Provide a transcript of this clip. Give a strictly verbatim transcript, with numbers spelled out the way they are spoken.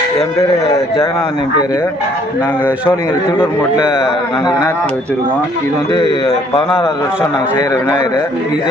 என் பேர் ஜெகநாதன் என் பேர். நாங்கள் சோளிங்கர் திருக்கரும்போட்டில் நாங்கள் விநாயகர் சிலை வச்சுருக்கோம். இது வந்து பதினாறாவது வருஷம் நாங்கள் செய்கிற விநாயகர். இது.